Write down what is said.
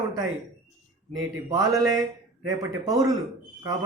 ఉంటాయి. నేటి బాలలే రేపటి పౌరులు. కాబట్టి.